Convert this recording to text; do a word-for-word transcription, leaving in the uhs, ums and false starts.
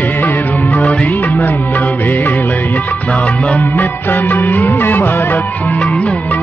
ചേരുന്നൊരീ നല്ല വേളയിൽ നാം നമ്മെ തന്നെ മറക്കുന്നു.